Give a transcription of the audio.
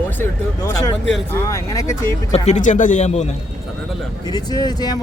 ദോശ ഇട്ടു, ചമ്മന്തി അരച്ച്. എങ്ങനെയൊക്കെ ചെയ്യിപ്പിച്ചു. അപ്പൊ തിരിച്ചെന്താ ചെയ്യാൻ പോകുന്നത്? തിരിച്ച് ചെയ്യാൻ.